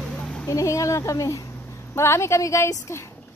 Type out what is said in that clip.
Hinihingal na kami. Marami kami, guys.